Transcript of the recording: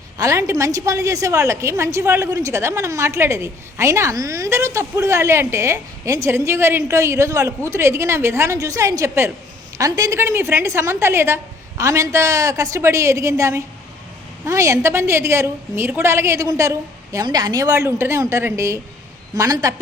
అలాంటి మంచి పనులు చేసే వాళ్ళకి మంచి వాళ్ళ గురించి కదా మనం మాట్లాడేది. అయినా అందరూ తప్పుడు వాళ్ళే అంటే ఏం, చిరంజీవి గారి ఇంట్లో ఈరోజు వాళ్ళ కూతురు ఎదిగిన విధానం చూసి ఆయన చెప్పారు. అంతెందుకని మీ ఫ్రెండ్ సమంత లేదా, ఆమె ఎంత కష్టపడి ఎదిగింది ఆమె, ఎంతమంది ఎదిగారు, మీరు కూడా అలాగే ఎదుగుంటారు. ఏమంటే అనేవాళ్ళు ఉంటూనే ఉంటారండి. మనం తప్ప.